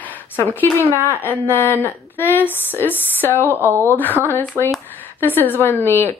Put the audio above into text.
So I'm keeping that. And then this is so old, honestly. This is when the